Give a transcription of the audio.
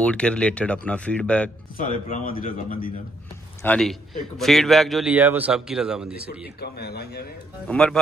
Food के related अपना feedback. सारे ਭਰਾਵਾਂ ਦੀ ਰਜ਼ਾਮੰਦੀ ਨਾਲ। हाँ जी, फीडबैक जो लिया है वो सबकी रजामंदी से लिया। ਟਿੱਕਾ ਮੈਂ ਲਾਈਆਂ ਨੇ। उमर।